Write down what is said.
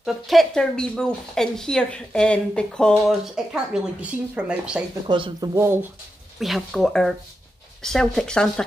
We've kept our wee wolf in here because it can't really be seen from outside because of the wall. We have got our Celtic Santa.